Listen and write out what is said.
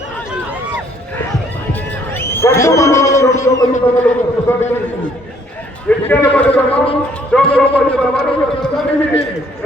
గట్టు మండలం జోగులాంబ జిల్లా వారు ప్రస్తుతానికి. ఇటిక్యాలపాడు గ్రామం, జోగులాంబ జిల్లా వారు ప్రస్తుతానికి.